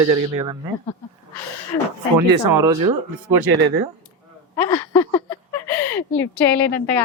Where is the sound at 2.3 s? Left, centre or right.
Right.